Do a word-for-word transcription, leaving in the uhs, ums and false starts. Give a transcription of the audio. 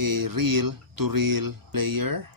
A reel to reel player.